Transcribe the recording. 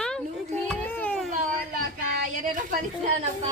మీరు సుబ్బు బావాళ్ళక 20 రూపాయలు ఇచ్చినారప్ప.